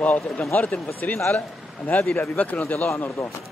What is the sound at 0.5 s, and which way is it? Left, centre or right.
Speech, left.